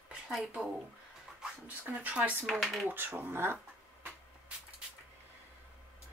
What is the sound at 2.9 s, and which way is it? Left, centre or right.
Speech, right.